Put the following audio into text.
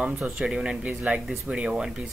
So stay tuned and please like this video and please.